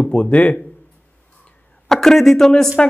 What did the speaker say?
Poder acreditam nesse negócio.